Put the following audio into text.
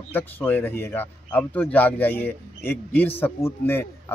तक सोए रहिएगा, अब तो जाग जाइए। एक वीर सपूत ने।